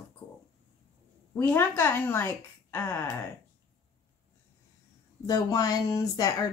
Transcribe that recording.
Cool. We have gotten like the ones that are